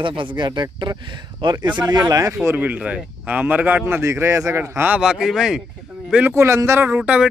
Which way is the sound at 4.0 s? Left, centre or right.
Right.